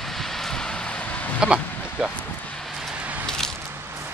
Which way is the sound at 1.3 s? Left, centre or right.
Centre.